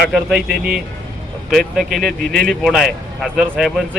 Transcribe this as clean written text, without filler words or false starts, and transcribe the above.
त्याकरताही त्यांनी प्रयत्न केले, दिलेली पण आहे. खासदार साहेबांचं.